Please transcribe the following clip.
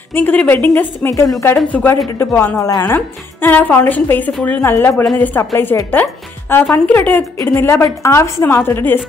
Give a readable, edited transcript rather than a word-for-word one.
നിങ്ങൾക്കിതൊരു wedding guest makeup ലുക്കായിട്ടും സുഖമായിട്ട് ഇട്ടിട്ട് പോകാമെന്നുള്ളതാണ്. ഞാൻ ആ foundation face full നല്ല പോലെ ഒന്ന് ജസ്റ്റ് അപ്ലൈ ചെയ്തിട്ട് ഭയങ്കരമായിട്ട് ഇടുന്നില്ല, ബട്ട് ആവശ്യത്തിന് മാത്രമായിട്ട് ജസ്റ്റ്.